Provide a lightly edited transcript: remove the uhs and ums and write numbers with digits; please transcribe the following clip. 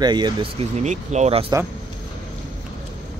Prea e deschis nimic la ora asta.